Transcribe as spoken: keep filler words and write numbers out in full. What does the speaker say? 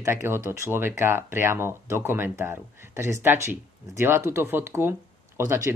Takéhoto človeka priamo do komentáru. Takže stačí zdieľať túto fotku, označiť.